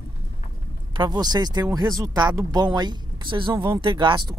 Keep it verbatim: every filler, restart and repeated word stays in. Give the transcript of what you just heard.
Para vocês terem um resultado bom aí, vocês não vão ter gasto.